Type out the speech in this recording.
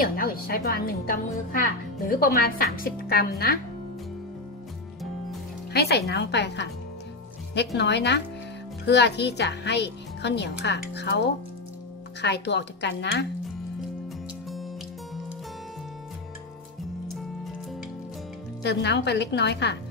เหนียวนะใช้ประมาณ1กำมือค่ะหรือประมาณ30กรัมนะ ให้ใส่น้ำไปค่ะ เล็กน้อยนะเพื่อที่จะให้ข้าวเหนียวค่ะเขา คลายตัวออกจากกันนะ เติมน้ำไปเล็กน้อยค่ะ